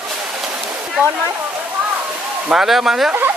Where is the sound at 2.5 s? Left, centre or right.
Centre.